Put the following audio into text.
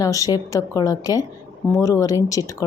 ನಾವು shape ತಕ್ಕೊಳ್ಳೋಕ್ಕೆ 3.5 inch ಇಟ್ಕೊಳ್ಳೋಣ.